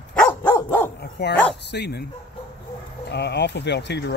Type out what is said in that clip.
Acquired semen off of El Tigre.